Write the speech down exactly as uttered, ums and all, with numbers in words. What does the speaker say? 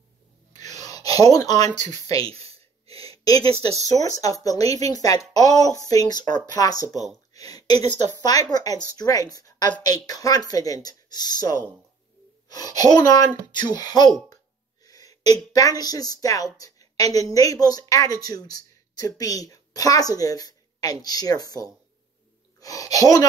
Hold on to faith. It is the source of believing that all things are possible. It is the fiber and strength of a confident soul. Hold on to hope. It banishes doubt and enables attitudes to be positive and cheerful. Hold